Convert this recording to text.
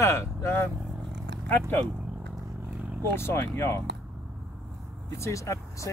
APCO call sign, yeah. It says.